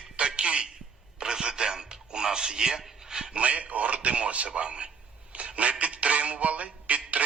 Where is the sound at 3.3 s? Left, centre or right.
Right.